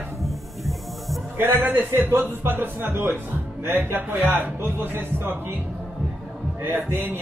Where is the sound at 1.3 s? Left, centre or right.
Right.